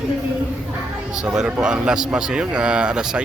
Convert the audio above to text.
So mayroon po ang last mass ngayon, alas 6.